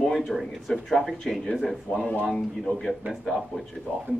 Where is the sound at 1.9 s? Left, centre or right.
Left.